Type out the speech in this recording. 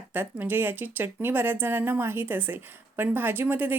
म्हणजे याची चटणी बऱ्याच जणांना माहीत असेल, पण भाजीमध्ये.